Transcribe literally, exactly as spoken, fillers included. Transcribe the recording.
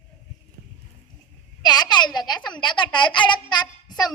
त्या कॅरीबॅगा समध्या गटारात अडकतात.